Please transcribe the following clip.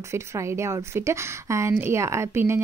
Friday outfit. And പിന്നെ.